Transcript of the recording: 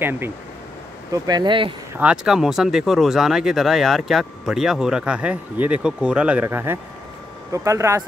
Camping. तो पहले आज का मौसम देखो, रोज़ाना की तरह यार क्या बढ़िया हो रखा है। ये देखो कोहरा लग रखा है। तो कल रात से।